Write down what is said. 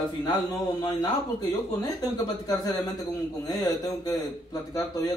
Al final no hay nada, porque yo con ella tengo que platicar seriamente con ella, yo tengo que platicar todavía.